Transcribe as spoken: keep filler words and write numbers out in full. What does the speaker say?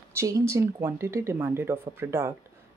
Change in quantity demanded of a product.